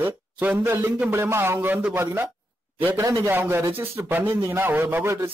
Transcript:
So இந்த link மூலியமா அவங்க வந்து பாத்தீங்கன்னா ஏற்கனவே நீங்க அவங்க ரெஜிஸ்டர் பண்ணியிருந்தீங்கன்னா ஒரு மொபைல்.